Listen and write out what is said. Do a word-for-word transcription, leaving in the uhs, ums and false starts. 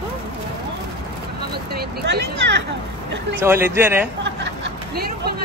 Baka mag-trending. Galing nga. Solid yan eh. Meron pa nga.